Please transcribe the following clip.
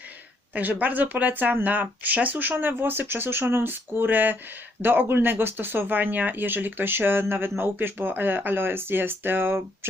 Także bardzo polecam na przesuszone włosy, przesuszoną skórę, do ogólnego stosowania, jeżeli ktoś nawet ma łupież, bo aloes jest